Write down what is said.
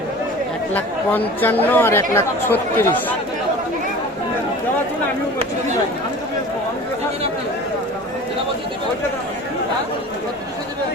1,55,000 আর 1,36,000।